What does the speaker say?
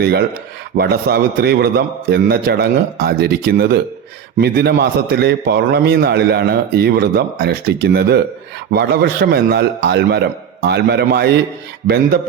സ്ത്രീകൾ വടസാവിത്രി വ്രതം എന്ന ചടങ്ങ് ആചരിക്കുന്നത്. മിഥുന മാസത്തിലെ പൗർണമി നാളിലാണ് ഈ വ്രതം അനുഷ്ഠിക്കുന്നത്. വടവൃക്ഷം എന്നാൽ ആൽമരം. ആൽമരമായി ബന്ധപ്പെട്ട.